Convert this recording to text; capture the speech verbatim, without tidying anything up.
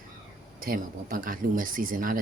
ထဲမှာပေါ့ပန်ကာလှူမယ်စီစဉ်ထားတဲ့။